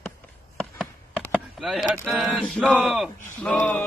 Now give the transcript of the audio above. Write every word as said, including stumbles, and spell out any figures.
La hjertet slå, slå.